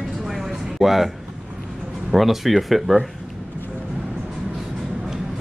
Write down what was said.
Wow. Run us through your fit, bro.